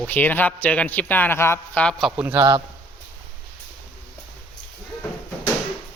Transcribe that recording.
อเคนะครับ เจอกันคลิปหน้านะครับ ครับ ขอบคุณครับ